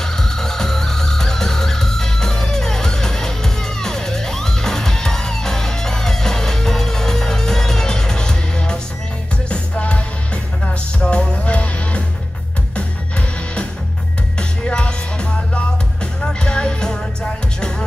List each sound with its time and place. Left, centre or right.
0.0 s music: centre
14.7 s music: centre